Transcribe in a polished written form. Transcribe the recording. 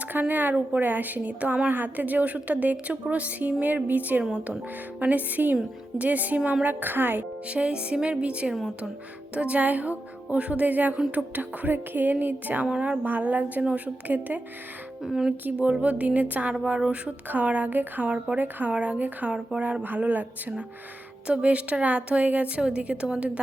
মাঝখানে আর উপরে আসেনি। তো আমার হাতে যে ওষুধটা দেখছো পুরো সিমের বীজের মতন, মানে সিম, যে সিম আমরা খাই সেই সিমের বীজের মতন। তো যাই হোক, ওষুধ এই যে এখন টুকটাক করে খেয়ে নিচ্ছে। আমার আর ভাল লাগছে না ওষুধ খেতে, মানে কি বলবো, দিনে 4বার ওষুধ, খাওয়ার আগে, খাওয়ার পরে, খাওয়ার আগে, খাওয়ার পরে, আর ভালো লাগছে না। তো বেশটা রাত হয়ে গেছে, ওদিকে তোমাদের।